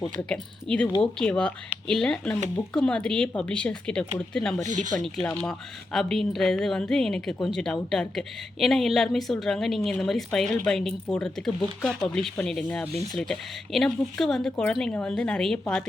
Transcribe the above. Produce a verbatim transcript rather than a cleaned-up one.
போட்டிருக்கேன். இது ஓகேவா, இல்லை நம்ம புக்கு மாதிரியே பப்ளிஷர்ஸ் கிட்ட கொடுத்து நம்ம ரெடி பண்ணிக்கலாமா அப்படின்றது வந்து எனக்கு கொஞ்சம் டவுட்டாக இருக்குது. ஏன்னா எல்லாருமே சொல்கிறாங்க, நீங்கள் இந்த மாதிரி ஸ்பைரல் பைண்டிங் போடுறதுக்கு புக்காக பப்ளிஷ் பண்ணிவிடுங்க அப்படின்னு சொல்லிட்டு. ஏன்னா புக்கு வந்து குழந்தைங்க வந்து நிறைய பார்த்து.